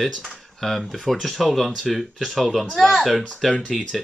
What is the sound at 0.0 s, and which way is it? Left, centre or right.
Speech, centre.